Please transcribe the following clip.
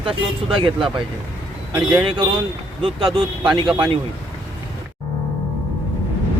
शोधसुद्धा घेतला पाहिजे आणि जेणेकरून दूध का दूध, पाणी का पाणी होईल.